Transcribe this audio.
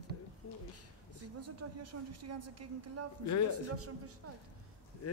Wo ich. Sie sind doch hier schon durch die ganze Gegend gelaufen. Sie wissen doch schon Bescheid.